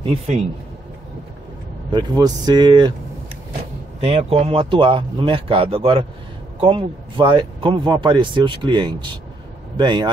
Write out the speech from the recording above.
Enfim, para que você tenha como atuar no mercado. Agora, como vão aparecer os clientes? Bem,